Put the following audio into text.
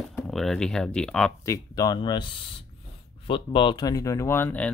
We already have the Optic Donruss Football 2021 and